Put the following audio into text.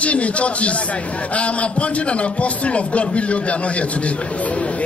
In churches, I am appointing an apostle of God, Willie Obiano, here today.